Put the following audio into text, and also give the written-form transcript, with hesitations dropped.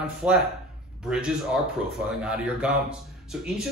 Flat. Bridges are profiling out of your gums. So each of